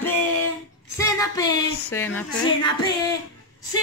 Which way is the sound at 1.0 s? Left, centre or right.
Centre.